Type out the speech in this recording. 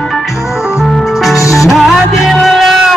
Sa dilaw.